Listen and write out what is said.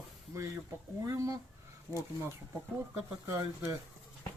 Ми її пакуємо. От у нас упаковка така йде.